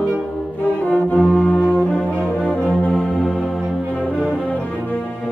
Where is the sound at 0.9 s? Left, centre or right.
Left.